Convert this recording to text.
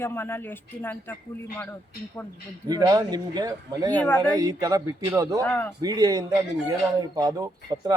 ಮನೇಲಿ ಎಷ್ಟು ದಿನ ಅಂತ ಕೂಲಿ ಮಾಡೋದು, ತಿನ್ಕೊಂಡು ಈಗ ನಿಮ್ಗೆ ಮನೆ ಹಂಗಾರೆ ಈ ತರ ಬಿಟ್ಟಿರೋದು BDA ಇಂದ ನಿಮ್ಗೆ ಏನಾರ ಅದು ಪತ್ರ.